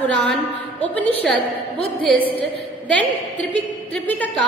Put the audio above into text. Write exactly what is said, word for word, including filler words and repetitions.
Puran, Upanishad, Buddhist, then Tripitaka.